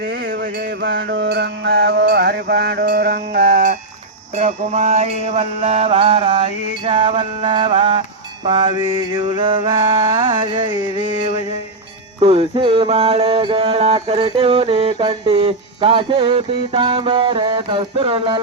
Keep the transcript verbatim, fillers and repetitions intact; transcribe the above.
देव जय पांडुरंगा वो हरी पांडुरंगा, रखुमाई वल्लभा, राईच्या वल्लभा, पावी जीवलगा, जय देव जय. तुळशी माळ गळा कर ठेवणे कंठी, काशे पीतांबर कस्तुर.